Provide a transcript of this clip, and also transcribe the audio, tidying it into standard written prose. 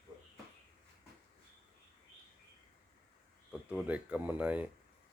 ประตูเหล็กกัมมันไนท์